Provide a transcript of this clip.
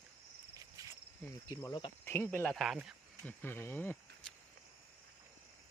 กินหมดแล้วก็ทิ้งเป็นหลักฐานครับ